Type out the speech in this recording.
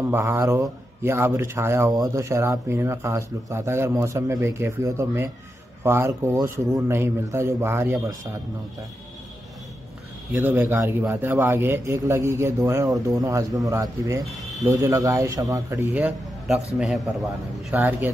बहार हो या अब्र छाया हो तो शराब पीने में ख़ास लुत्फ़ आता है। अगर मौसम में बेकैफ़ी हो तो मैं ख्वार को वो सुरूर नहीं मिलता जो बाहर या बरसात में होता है। ये तो बेकार की बात है। अब आगे, एक लगी के दो हैं और दोनों हस्ब मुरातिब हैं। लो जो लगाए शमा खड़ी है, रक्स में है परवाना भी। शायर के।